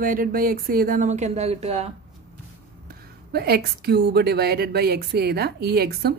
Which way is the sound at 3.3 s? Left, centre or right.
Right.